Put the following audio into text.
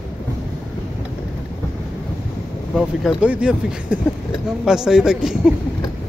Vamos ficar 2 dias para sair daqui.